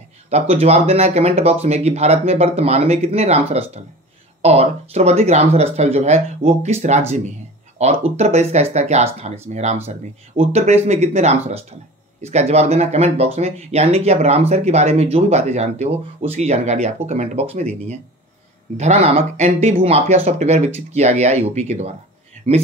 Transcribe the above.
तो आपको जवाब देना है कमेंट बॉक्स में कि भारत में वर्तमान में कितने रामसर स्थल हैं और सर्वाधिक रामसर स्थल जो है वो किस राज्य में है और उत्तर प्रदेश का इसका क्या स्थान है इसमें रामसर में, उत्तर प्रदेश में कितने रामसर स्थल है, इसका जवाब देना कमेंट बॉक्स में। यानी कि आप रामसर के बारे में जो भी बातें जानते हो उसकी जानकारी आपको कमेंट बॉक्स में देनी है। धरा नामक एंटी भूमाफिया सॉफ्टवेयर विकसित किया गया यूपी के द्वारा।